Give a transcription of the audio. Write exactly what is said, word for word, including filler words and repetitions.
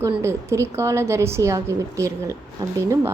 கொண்டு திரிகாலதரிசியாகிவிட்டீர்கள் அப்படின்னு.